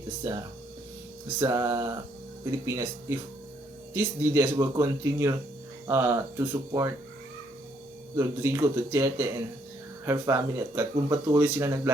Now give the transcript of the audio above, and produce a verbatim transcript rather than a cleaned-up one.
Sa sa Pilipinas if this D D S will continue uh, to support Rodrigo Duterte and her family at kung patuloy sila nagla